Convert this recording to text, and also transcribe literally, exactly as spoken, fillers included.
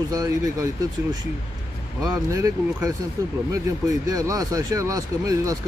Ilegalităților și a neregulilor care se întâmplă. Mergem pe ideea, lasă așa, las că merge, las că